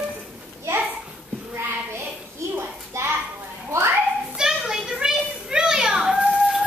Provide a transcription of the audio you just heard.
Yes, Rabbit, he went that way. What? Suddenly, the race is really on.